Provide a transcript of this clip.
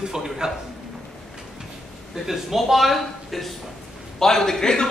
For your health. It is mobile, it's biodegradable.